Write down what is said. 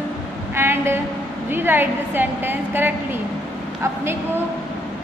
And rewrite the sentence correctly. अपने को।